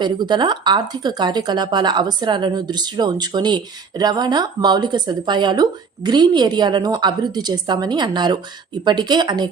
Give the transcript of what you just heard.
పెరుగుదల, ఆర్థిక కార్యకలాపాల అవసరాలను దృష్టిలో ఉంచుకొని రవాణా, మౌలిక సదుపాయాలు, గ్రీన్ ఏరియాలను అభివృద్ధి చేస్తామని అన్నారు. ఇప్పటికే అనేక